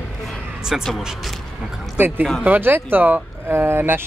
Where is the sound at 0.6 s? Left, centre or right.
Centre.